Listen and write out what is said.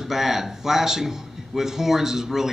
Bad. Flashing with horns is really